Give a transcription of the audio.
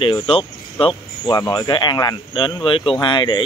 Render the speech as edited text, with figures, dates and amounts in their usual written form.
Điều tốt tốt và mọi cái an lành đến với cô Hai để.